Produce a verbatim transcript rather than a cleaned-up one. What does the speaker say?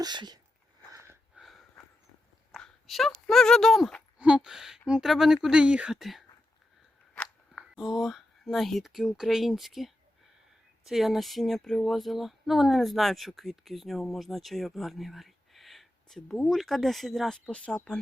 Все, ми вже вдома. Не треба нікуди їхати. О, нагідки українські. Це я насіння привозила. Ну, вони не знають, що квітки з нього можна чайок гарний варити. Цибулька десять разів посапана.